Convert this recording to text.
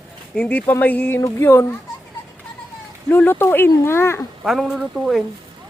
Hindi pa may hinog yun. Lulutuin nga. Paano lulutuin?